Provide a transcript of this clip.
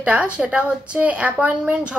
সেটা হচ্ছে অ্যাপয়েন্টমেন্ট।